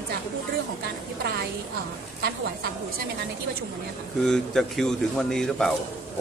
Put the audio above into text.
จะพูดเรื่องของการอภิปราย การถวายสัตย์อยู่ใช่ไหมคะในที่ประชุมวันนี้ค่ะ คือจะคิวถึงวันนี้หรือเปล่า